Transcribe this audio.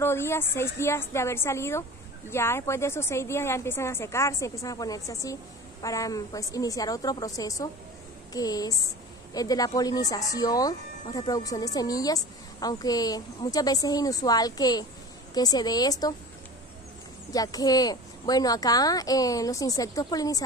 Días, 6 días de haber salido, ya después de esos 6 días ya empiezan a secarse, empiezan a ponerse así para pues iniciar otro proceso que es el de la polinización o reproducción de semillas, aunque muchas veces es inusual que se dé esto, ya que, bueno, acá en los insectos polinizadores.